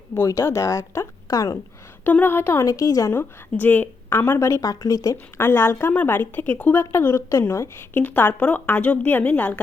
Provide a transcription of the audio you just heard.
বইটাও দেওয়া একটা কারণ। তোমরা হয়তো অনেকেই জানো যে আমার বাড়ি পাটুলিতে, আর লালকা আমার বাড়ির থেকে খুব একটা দূরত্বের নয়, কিন্তু তারপরেও আজ অবধি আমি লালকা।